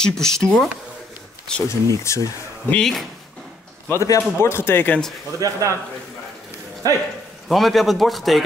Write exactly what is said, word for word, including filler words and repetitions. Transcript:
Super stoer. Sowieso Niek. Sowieso. Niek, wat heb jij op het bord getekend? Wat heb jij gedaan? Hey! Waarom heb jij op het bord getekend?